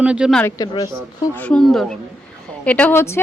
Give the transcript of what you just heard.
জন্য আরেকটা ড্রেস খুব সুন্দর। এটা হচ্ছে।